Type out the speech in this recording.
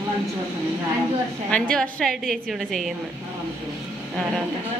5 വർഷമായിട്ട് ചേച്ചി ഇവിടെ ചെയ്യുന്നു. ആറാമത്തെ.